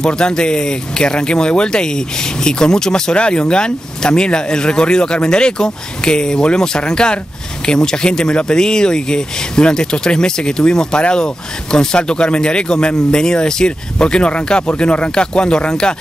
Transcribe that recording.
Importante que arranquemos de vuelta y con mucho más horario en GAN, también el recorrido a Carmen de Areco, que volvemos a arrancar, que mucha gente me lo ha pedido y que durante estos 3 meses que estuvimos parados con Salto Carmen de Areco me han venido a decir: ¿por qué no arrancás? ¿Por qué no arrancás? ¿Cuándo arrancás?